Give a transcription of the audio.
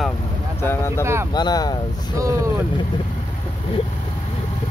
Jangan takut panas. Betul.